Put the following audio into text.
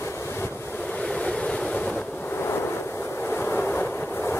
(no speech)